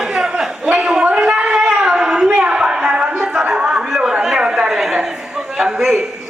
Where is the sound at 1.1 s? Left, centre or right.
Centre.